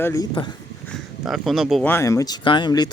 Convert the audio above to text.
Літа. Так воно буває. Ми чекаємо літо.